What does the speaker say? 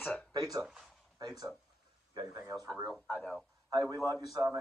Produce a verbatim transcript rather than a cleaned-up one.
Pizza. Pizza. Pizza. Got anything else for real? I know. Hey, we love you, Summit.